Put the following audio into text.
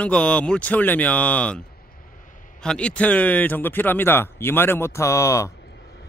거 물 채우려면 한 이틀 정도 필요합니다. 2마력 모터.